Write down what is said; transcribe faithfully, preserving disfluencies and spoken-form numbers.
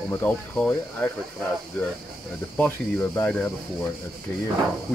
Om het open te gooien. Eigenlijk vanuit de, de passie die we beiden hebben voor het creëren van goede.